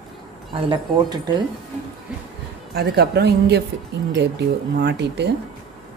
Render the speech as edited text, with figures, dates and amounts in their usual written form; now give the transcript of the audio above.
அதில் போட்டுட்டு அதுக்கப்புறம் இங்கே இப்படி மாட்டிட்டு.